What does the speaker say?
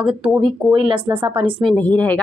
तो भी कोई लसलसापन इसमें नहीं रहेगा।